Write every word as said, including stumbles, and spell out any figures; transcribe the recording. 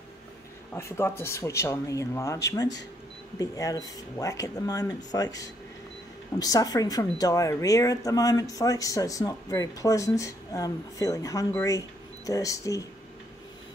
I forgot to switch on the enlargement. A bit out of whack at the moment, folks. I'm suffering from diarrhea at the moment, folks, so it's not very pleasant. Um, feeling hungry, thirsty.